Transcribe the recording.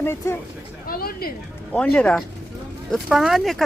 Meti? Al 10 lira. 10 lira. Ispanağı ne kadar?